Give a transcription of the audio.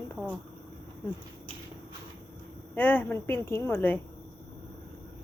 พอ เออ มันปิ้นทิ้งหมดเลย